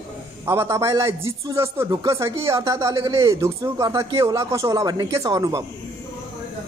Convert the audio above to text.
अब तपाईँलाई जित्छु जस्तो ढुक्क छ कि अर्थात् अलिकति ढुकचुक अर्थात् के होला कसो होला भन्ने के छ अनुभव?